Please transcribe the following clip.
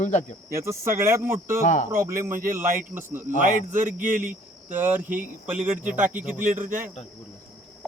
जाते. याचं सगळ्यात मोठं प्रॉब्लेम म्हणजे लाईट नसणं. लाईट जर गेली तर ही पलीकडची टाकी किती लिटरची आहे?